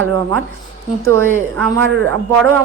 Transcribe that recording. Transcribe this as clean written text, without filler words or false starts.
আমার। তো আমার বড়।